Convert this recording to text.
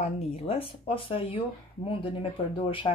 Vanillës, ose ju mundeni me përdorë.